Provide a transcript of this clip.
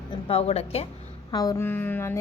ಪಾವಗಡಕ್ಕೆ. ಅವ್ರ ಮನೆ.